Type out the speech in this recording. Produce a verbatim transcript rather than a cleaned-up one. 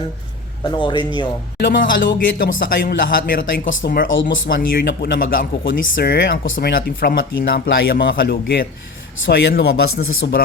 Panoorin nyo. Hello mga kalugit, kamusta kayong lahat? Meron tayong customer almost one year na po na maga ang kuko ni sir. Ang customer natin from Matina, Aplaya, mga kalugit. So ayan, lumabas na sa sobrang